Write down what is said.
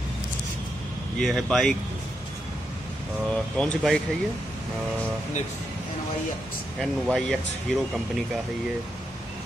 ये है बाइक। कौन सी बाइक है ये? NYX Hero company का है ये।